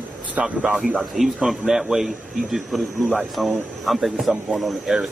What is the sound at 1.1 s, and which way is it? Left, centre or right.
A man's voice, centre.